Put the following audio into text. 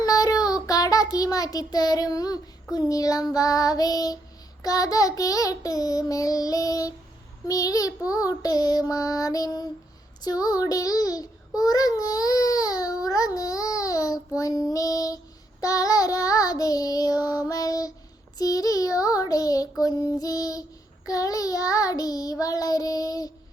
മണ്ണൊരു കാടാക്കി മാറ്റിത്തരും കുഞ്ഞിളം വാവേ. കഥ കേട്ട് മെല്ലെ മിഴിപൂട്ട് മാറിൻ ചൂടിൽ ഉറങ്ങ് ഉറങ്ങ് പൊന്നെ, തളരാതെ ഓമൽ ചിരിയോടെ കൊഞ്ചി കളിയാടി വളര്.